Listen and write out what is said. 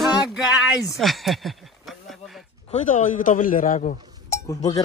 Guys. खोइ त अघिको तपाईँले लिएर आएको बोकेर।